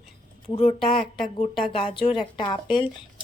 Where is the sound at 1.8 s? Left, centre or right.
Centre.